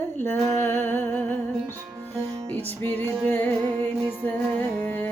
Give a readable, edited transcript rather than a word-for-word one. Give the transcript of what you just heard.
Hiçbiri denize.